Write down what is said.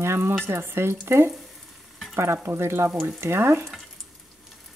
Bañamos de aceite para poderla voltear.